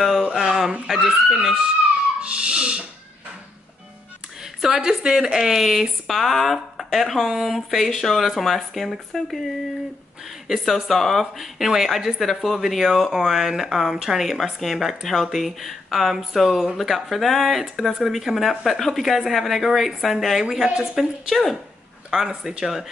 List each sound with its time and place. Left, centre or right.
0.2 s a sound: centre
0.8 s speech: centre
2.2 s owl: centre
4.6 s speech: centre
10.5 s speech: centre